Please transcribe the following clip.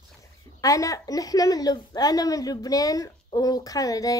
أنا من لبنان وكندا.